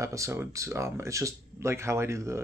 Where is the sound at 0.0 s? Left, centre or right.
Right.